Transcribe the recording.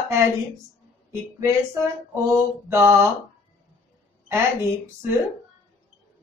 Ellipse, equation of the ellipse.